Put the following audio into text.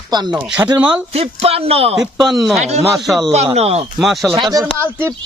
53। 60-এর মাল 53। 53। মাশাআল্লাহ মাশাআল্লাহ। 60-এর মাল।